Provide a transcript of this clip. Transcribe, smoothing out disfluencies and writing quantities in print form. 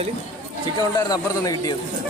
Chicken ഉണ്ടായിരുന്നു അപ്പുറത്തുനിന്ന് കിട്ടിയത്.